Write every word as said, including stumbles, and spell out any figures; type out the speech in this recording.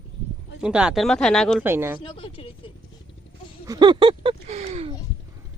কিন্তু হাতের মাথায় নাগল পাই না।